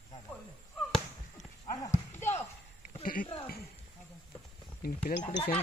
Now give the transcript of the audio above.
In ପିଲାଲ ପଟେ।